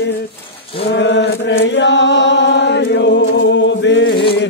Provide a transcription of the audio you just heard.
Către ea iubire.